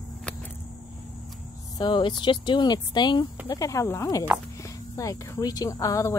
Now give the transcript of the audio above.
So it's just doing its thing. Look at how long it is. It's like reaching all the way.